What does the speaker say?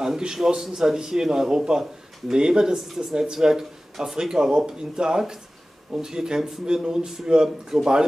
Angeschlossen, seit ich hier in Europa lebe. Das ist das Netzwerk Afrique Europe Interact. Und hier kämpfen wir nun für globale